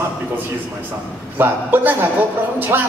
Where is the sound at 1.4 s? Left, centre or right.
Right.